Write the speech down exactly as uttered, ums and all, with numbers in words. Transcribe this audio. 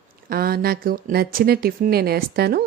నాకు నచ్చిన టిఫిన్ నేను వేస్తాను.